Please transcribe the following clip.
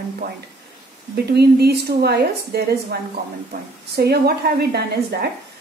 Point. Between these two wires there is one common point. So here what have we done is that